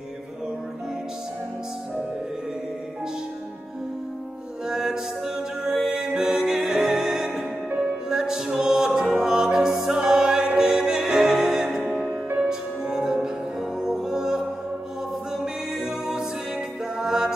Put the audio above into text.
Savor each sensation. Let the dream begin. Let your darker side give in to the power of the music that